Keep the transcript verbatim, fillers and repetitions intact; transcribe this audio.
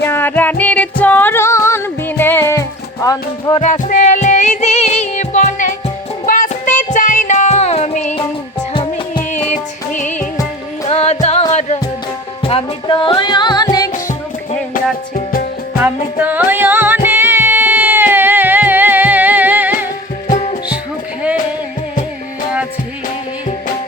রানীর চরণ বিনে অন্ধরা সেলে জীবনে বাঁচতে চাই না আমি ছামিছি দরদ, আমি তো অনেক সুখে আছি, আমি তো অনেক সুখে আছি।